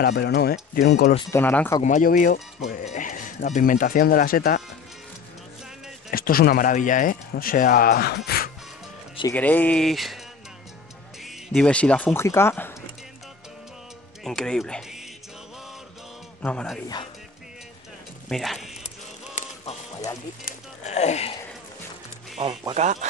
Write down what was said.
Pero no, ¿eh? Tiene un colorcito naranja, como ha llovido, pues la pigmentación de la seta. Esto es una maravilla, ¿eh? O sea, si queréis diversidad fúngica, increíble. Una maravilla. Mirad. Vamos para allá aquí. Vamos para acá.